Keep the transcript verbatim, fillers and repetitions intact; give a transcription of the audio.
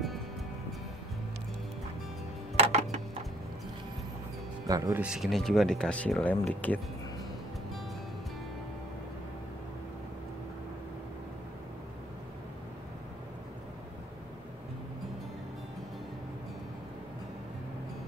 Lalu di sini juga dikasih lem dikit.